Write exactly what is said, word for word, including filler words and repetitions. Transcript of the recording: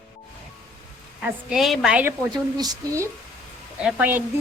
আজকে বাইরে প্রচুর বৃষ্টি, কয়েকদিন।